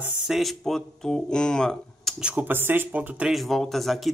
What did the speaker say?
6.1, desculpa, 6.3 voltas aqui.